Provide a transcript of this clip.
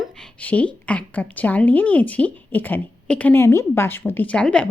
সেই 1 কাপ চাল নিয়ে নিয়েছি এখানে। এখানে আমি বাসমতি চাল ব্যবহার।